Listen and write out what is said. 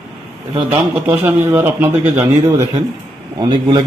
এটার দাম কত আসে আমি এবার আপনাদেরকে জানিয়ে দেবো। দেখেন অনেকগুলো।